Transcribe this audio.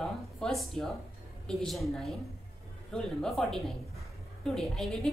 From first year, Division 9, roll number 49. Today I will be